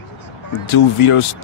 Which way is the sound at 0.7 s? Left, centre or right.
Left.